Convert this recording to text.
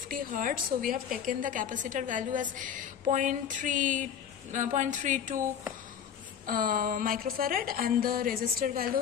Hertz. So we have taken the capacitor value as 0.32 microfarad and the resistor value